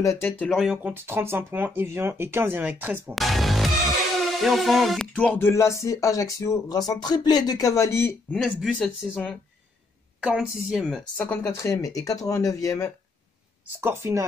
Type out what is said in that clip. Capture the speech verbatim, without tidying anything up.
La tête, Lorient compte trente-cinq points, Evian est quinzième avec treize points. Et enfin, victoire de l'A C Ajaccio grâce à un triplé de Cavalli, neuf buts cette saison, quarante-sixième, cinquante-quatrième et quatre-vingt-neuvième. Score final.